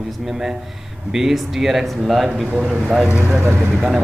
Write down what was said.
जिसमें मैं 20 TRX live deposit live withdraw करके दिखाने।